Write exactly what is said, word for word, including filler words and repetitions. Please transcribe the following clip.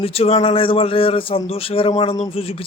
ഒന്നിച്ചു കാണാനായത് വളരെയേറെ സന്തോഷകരമാണെന്നും സൂചിപ്പിച്ചു.